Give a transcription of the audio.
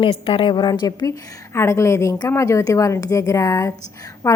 ఇస్తారా ఎవరు అని చెప్పి అడగలేదు. ఇంకా మా జ్యోతి వాళ్ళ ఇంటి దగ్గర.